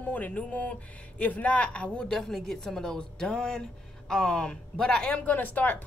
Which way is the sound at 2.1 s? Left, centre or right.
Centre.